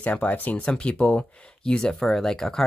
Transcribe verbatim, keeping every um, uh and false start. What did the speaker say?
Example, I've seen some people use it for like a card.